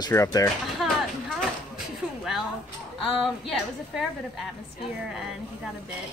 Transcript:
Up there? Not too well. Yeah, it was a fair bit of atmosphere, and he got a bit